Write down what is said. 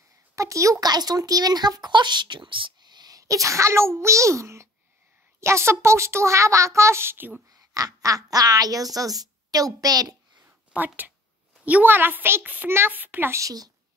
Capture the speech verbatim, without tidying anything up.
But you guys don't even have costumes. It's Halloween. You're supposed to have a costume. Ha ha ha, you're so stupid. But you are a fake FNAF plushie.